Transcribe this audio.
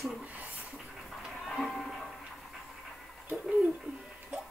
Don't you?